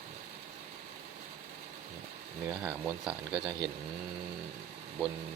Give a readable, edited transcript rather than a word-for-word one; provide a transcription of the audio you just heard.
เนื้อหามวลสารก็จะเห็น บน